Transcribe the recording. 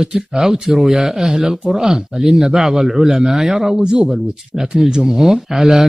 فأوتروا يا أهل القرآن. بل إن بعض العلماء يرى وجوب الوتر، لكن الجمهور على.